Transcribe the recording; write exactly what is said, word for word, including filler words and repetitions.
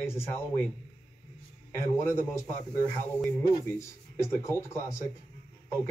Is Halloween, and one of the most popular Halloween movies is the cult classic.